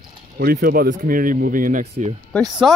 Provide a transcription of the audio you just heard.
What do you feel about this community moving in next to you? They suck.